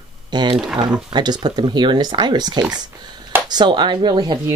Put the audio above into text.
And I just put them here in this iris case. So I really have used